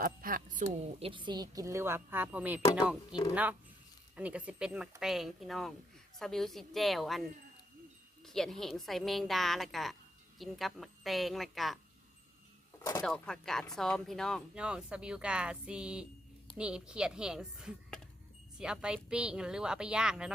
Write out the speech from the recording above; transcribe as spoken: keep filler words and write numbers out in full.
พระสู่ FC กินหรือว่าพาพ่อแม่พี่น้องกินเนาะ อันนี้ก็สิเป็นหมักแตงพี่น้องซาบิวสิแจวอัน เขียดแหงใส่แมงดาแล้วก็กินกับหมักแตงแล้วก็ ดอกผักกาดซ้อมพี่น้องพี่น้องซาบิวกาซี นี่เขียดแหง สิเอาไปปิ้งหรือว่าเอาไปย่างแล้วเนาะ